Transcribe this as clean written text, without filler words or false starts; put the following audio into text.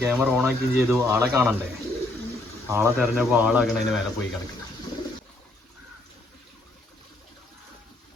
Camera ഓണാക്കുകയും ചെയ്തു. ആളെ കാണണ്ടേ? ആളെ തെരഞ്ഞപ്പോൾ ആളാക്കണ അതിന് മേലെ പോയി കിടക്കണം.